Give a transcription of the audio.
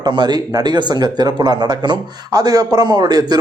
மாதிரி நடிகர் சங்க திறப்புலா நடக்கணும். அதுக்கப்புறம் அவருடைய